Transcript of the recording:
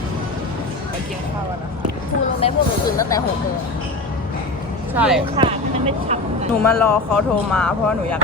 ไปกินข้าวกันนะคะ คุณรู้ไหมพวกหนูตื่นตั้งแต่6 โมง ใช่ ค่ะมันไม่ทัก หนูมารอเขาโทรมาเพราะว่าหนูอยาก